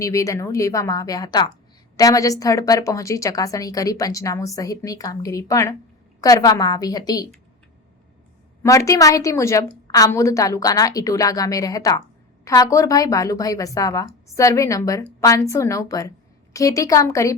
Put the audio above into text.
નિવેદનો લેવામાં આવ્યા હતા. તેમજ સ્થળ પર પહોંચી ચકાસણી કરી પંચનામું સહિતની કામગીરી પણ કરવામાં આવી હતી. મળતી માહિતી મુજબ, આમોદ તાલુકાના ઇટોલા ગામે રહેતા ઠાકોરભાઈ બાલુભાઈ વસાવા સર્વે નંબર 509 પર ખેતીકામ કરી.